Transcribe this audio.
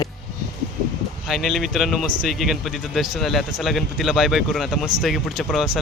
Finally मित्रांनो, मस्त आहे की गणपतीचं दर्शन झालं. आता चला, गणपतीला बाय बाय करून आता मस्त आहे की पुढच्या प्रवासाला.